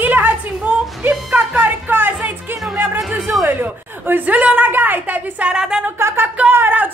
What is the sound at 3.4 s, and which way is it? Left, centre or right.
Speech, right.